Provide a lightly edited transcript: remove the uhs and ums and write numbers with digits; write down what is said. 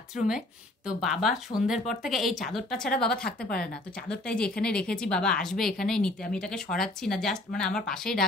বাথরুমে। তো বাবা সন্ধ্যের পর থেকে এই চাদরটা ছাড়া বাবা থাকতে পারে না, তো চাদরটাই যে এখানে রেখেছি, বাবা আসবে এখানেই নিতে, আমি এটাকে সরাচ্ছি না, জাস্ট মানে আমার পাশেই।